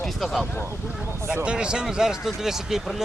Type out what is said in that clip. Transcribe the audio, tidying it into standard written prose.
Сказав. Так те ж саме зараз тут дивись, який прольот.